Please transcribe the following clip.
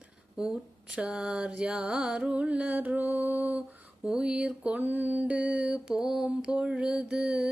உற்றார் யாருளரோ உயிர் கொண்டு போம்பொழுது.